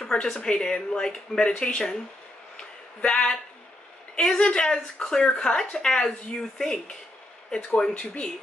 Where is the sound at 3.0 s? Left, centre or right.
Centre.